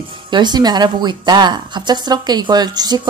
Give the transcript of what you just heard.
열심히 알아보고 있다. 갑작스럽게 이걸 주식